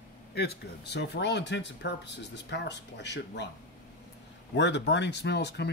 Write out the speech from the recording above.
It's good. So for all intents and purposes, this power supply should run. Where the burning smell is coming